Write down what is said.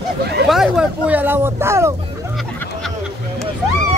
Bye, güey, puya, la botaron.